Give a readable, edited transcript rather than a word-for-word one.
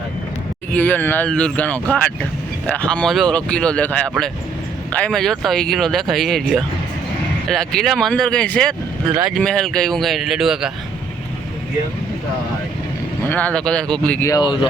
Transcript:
ગયો જો નલદુર્ગાનો ઘાટ. સામો જો ઓલો કિલ્લો દેખાય, આપણે કાયમે જોતા હોય એ કિલ્લો દેખાય એ રહ્યો. એટલે આ કિલ્લામાં અંદર કઈ છે રાજમહેલ કઈ હું કઈ લડુ કાકા? ના તો કદાચ કોકલી ગયા હોય તો.